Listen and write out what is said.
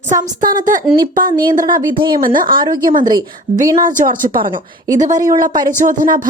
സംസ്ഥാനത്ത് നിപ്പ നിയന്ത്രണ വിധേയമെന്ന് ആരോഗ്യമന്ത്രി വീണ ജോർജ് പറഞ്ഞു. ഇതുവരെയുള്ള പരിശോധനാ